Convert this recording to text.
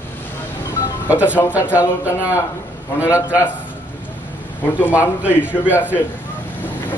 आता संसार चालवताना होणारा त्रास, पण तो माणूस जर हिशोबी असेल.